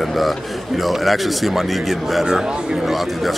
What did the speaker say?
And actually seeing my knee getting better, I think that's